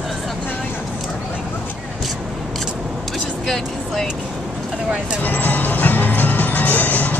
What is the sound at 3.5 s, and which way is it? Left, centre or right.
Speech, centre.